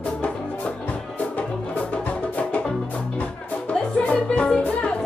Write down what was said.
Let's try the fancy clouds.